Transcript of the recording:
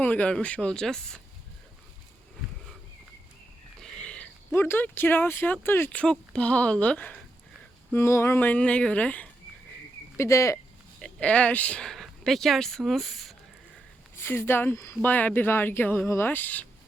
Onu görmüş olacağız. Burada kira fiyatları çok pahalı. Normaline göre. Bir de eğer bekarsanız sizden bayağı bir vergi alıyorlar.